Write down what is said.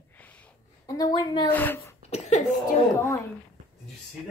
And the windmill is still going. Did you see that?